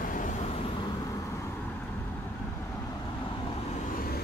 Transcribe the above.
(no speech)